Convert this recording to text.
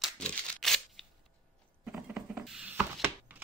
Look.